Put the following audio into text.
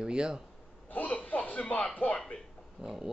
Here we go. Who the fuck's in my apartment? Oh,